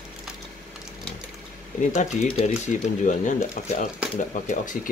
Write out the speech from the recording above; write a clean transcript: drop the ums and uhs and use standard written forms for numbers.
Nah, ini tadi dari si penjualnya ndak pakai oksigen.